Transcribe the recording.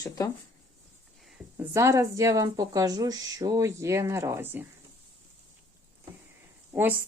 Зараз я вам покажу, що є наразі. Ось.